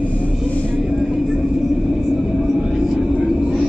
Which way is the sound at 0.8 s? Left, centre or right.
Centre.